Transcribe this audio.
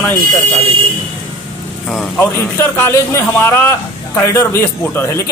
Inter कॉलेजों में। हाँ। और इंटर कॉलेज में हमारा cadre base voter है, लेकिन।